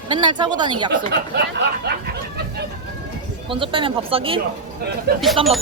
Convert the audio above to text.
맨날 차고 다니기 약속. 먼저 빼면 밥 사기? 비싼 밥.